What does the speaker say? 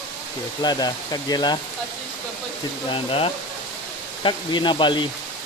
Ke plada, kak Gela. Chit da. Kak Bina Bali.